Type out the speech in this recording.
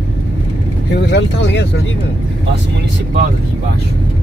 Rio Grande tá lenço ali, meu. Paço Municipal ali embaixo.